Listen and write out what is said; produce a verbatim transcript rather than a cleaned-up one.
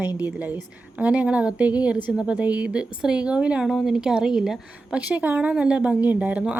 Mind ചെയ്തില്ല guys. അങ്ങനെ ഞങ്ങൾ അകത്തേക്ക് കയറി ചെന്നപ്പോൾ ദേ ഇത് ശ്രീകോവിലാണോ എന്ന് എനിക്കറിയില്ല, പക്ഷേ കാണാൻ നല്ല ഭംഗിയുണ്ടായിരുന്നു.